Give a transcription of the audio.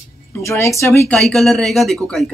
जो नेक्स्ट है भाई काई कलर रहेगा, देखो काई।